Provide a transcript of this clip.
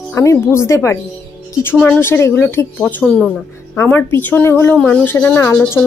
আমি বুঝতে পারি কিছু মানুষের এগুলো ঠিক পছন্দ না, আমার পিছনে হলেও মানুষেরা না আলোচনা।